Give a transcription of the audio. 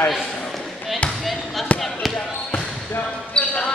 Good, good. Left hand.